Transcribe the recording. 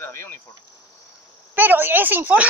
Había un informe. Pero ese informe.